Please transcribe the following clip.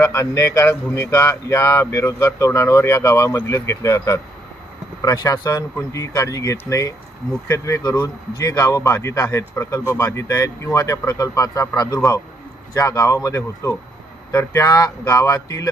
अन्यायकारक भूमिका या बेरोजगार तरुणांवर या गावामधीलच घेतल्या जातात. प्रशासन कोणतीही काळजी घेत नाही. मुख्यत्वे करून जे गावं बाधित आहेत, प्रकल्प बाधित आहेत किंवा त्या प्रकल्पाचा प्रादुर्भाव ज्या गावामध्ये होतो, तर त्या गावातील.